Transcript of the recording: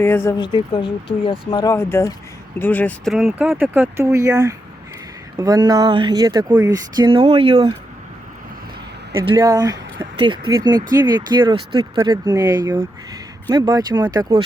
Я завжди кажу, туя смарагда дуже струнка така туя. Вона є такою стіною для тих квітників, які ростуть перед нею. Ми бачимо також.